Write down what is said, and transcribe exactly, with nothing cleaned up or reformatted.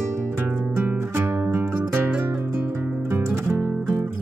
(no speech)